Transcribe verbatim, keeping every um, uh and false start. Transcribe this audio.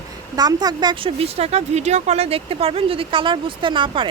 দাম থাকবে একশো বিশ টাকা। ভিডিও কলে দেখতে পারবেন যদি কালার বুঝতে না পারেন।